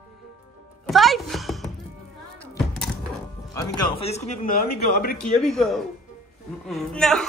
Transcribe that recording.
Vai! Amigão, faz isso comigo não, amigão. Abre aqui, amigão. Não.